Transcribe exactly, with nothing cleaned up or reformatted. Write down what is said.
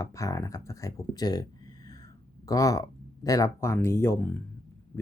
พานะครับ ถ้าใครพบเจอ ก็ได้รับความนิยม